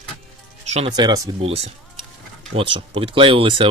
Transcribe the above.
Що на цей раз відбулося? От що, повідклеювалися.